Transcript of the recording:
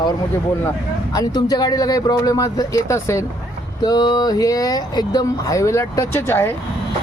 और मुझे बोलना. आणि तुमच्या गाडीला काही प्रॉब्लेम येत असेल तर हे एकदम हायवेला टचच आहे.